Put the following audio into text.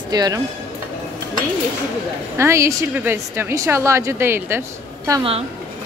İstiyorum. Ne? Yeşil biber. Ha, yeşil biber istiyorum. İnşallah acı değildir. Tamam.